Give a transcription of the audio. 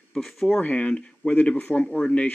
beforehand whether to perform ordination.